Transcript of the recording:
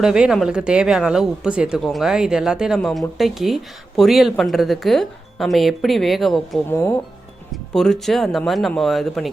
கூடவே நம்மளுக்கு தேவையான அளவு உப்பு சேர்த்துக்கோங்க. இது எல்லாத்தையும் நம்ம முட்டைக்கு பொரியல் பண்ணுறதுக்கு நம்ம எப்படி வேக வைப்போமோ பொரித்து அந்த மாதிரி நம்ம இது பண்ணி.